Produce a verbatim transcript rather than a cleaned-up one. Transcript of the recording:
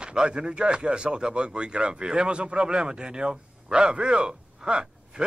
Lightning Jack assalta banco em Granville. Temos um problema, Daniel. Granville? Ha,